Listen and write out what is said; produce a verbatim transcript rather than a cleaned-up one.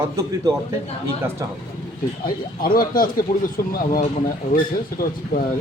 সদ্যকৃত অর্থে এই কাজটা হবে। ঠিক। আরও একটা আজকে পরিদর্শন আবার মানে রয়েছে, সেটা হচ্ছে।